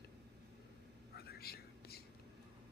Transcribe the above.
Or their suits.